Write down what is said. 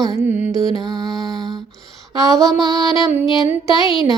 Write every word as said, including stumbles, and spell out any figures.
అందునా. అవమానం ఎంతైనా.